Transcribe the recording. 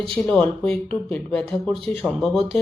ছিল অল্প একটু পেট ব্যথা করছে, সম্ভবত।